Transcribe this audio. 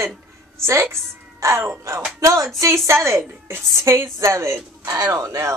6? I don't know. No, it's day 7. It's day 7. I don't know.